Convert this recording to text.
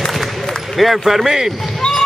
Bien, Fermín.